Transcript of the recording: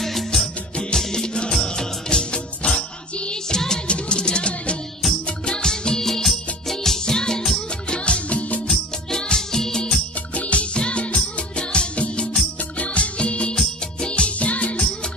सबकी कहानी। जी शाह नूरानी नूरानी, जी शाह नूरानी नूरानी, जी शाह नूरानी नूरानी, जी शाह।